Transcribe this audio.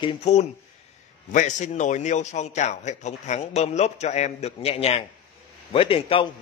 Kim phun, vệ sinh nồi niêu xoong chảo, hệ thống thắng bơm lốp cho em được nhẹ nhàng. Với tiền công.